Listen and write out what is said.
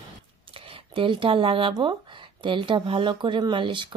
তেলটা লাগাবো, তেলটা ভালো করে মালিশ।